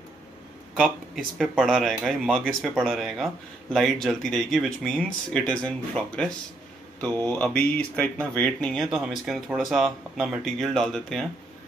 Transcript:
Cup इस पे पड़ा रहेगा, ये मग इस पे पड़ा रहेगा, लाइट जलती रहेगी, which means it is in progress. तो अभी इसका इतना वेट नहीं है, तो हम इसके अंदर थोड़ा सा अपना मटेरियल डाल देते हैं।